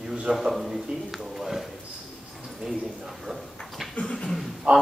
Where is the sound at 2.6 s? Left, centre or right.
Centre.